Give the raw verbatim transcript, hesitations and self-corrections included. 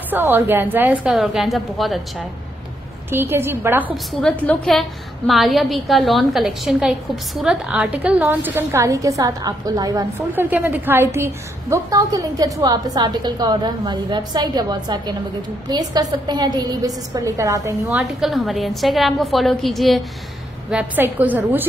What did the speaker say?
सा ऑर्गेन्जा है, इसका ऑर्गेन्जा बहुत अच्छा है। ठीक है जी, बड़ा खूबसूरत लुक है। मारिया बी का लॉन कलेक्शन का एक खूबसूरत आर्टिकल लॉन चिकनकारी के साथ आपको लाइव अनफोल्ड करके मैं दिखाई थी। बुक now के लिंक के थ्रू आप इस आर्टिकल का ऑर्डर हमारी वेबसाइट या व्हाट्सएप के नंबर के थ्रू प्लेस कर सकते हैं। डेली बेसिस पर लेकर आते हैं न्यू आर्टिकल। हमारे इंस्टाग्राम को फॉलो कीजिए, वेबसाइट को जरूर।